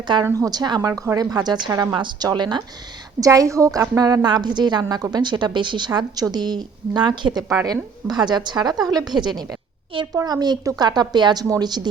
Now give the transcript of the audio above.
কারণ হচ্ছে আমার ঘরে ভাজা ছাড়া মাছ চলে না। যাই হোক, আপনারা না ভেজেই রান্না করবেন, সেটা বেশি স্বাদ। যদি না খেতে পারেন ভাজা ছাড়া তাহলে ভেজে নেবেন। এরপর আমি একটু কাটা পেঁয়াজ মরিচ।